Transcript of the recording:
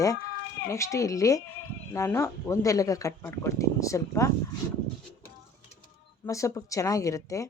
Next ಇಲ್ಲಿ ನಾನು ಒಂದೆಲಗ cut ಮಾಡ್ಕೊಳ್ತೀನಿ ಸ್ವಲ್ಪ, ಮಸೊಪ್ಪಿಗೆ ಚೆನ್ನಾಗಿರುತ್ತೆ.